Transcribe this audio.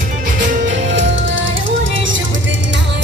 आयो रे शुभ दिन।